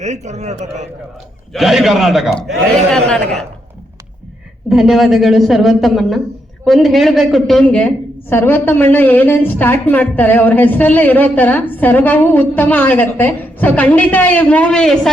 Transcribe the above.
ಜೈ ಕರ್ನಾಟಕ. ಧನ್ಯವಾದಗಳು ಸರ್ವೋತ್ತಮಣ್ಣ. ಒಂದು ಹೇಳಬೇಕು ಟೀಮ್ಗೆ, ಸರ್ವೋತ್ತಮಣ್ಣ ಏನೇನ್ ಸ್ಟಾರ್ಟ್ ಮಾಡ್ತಾರೆ, ಅವ್ರ ಹೆಸರಲ್ಲೇ ಇರೋ ತರ ಸರ್ವವೂ ಉತ್ತಮ ಆಗತ್ತೆ. ಸೊ ಖಂಡಿತ ಈ ಮೂವಿ.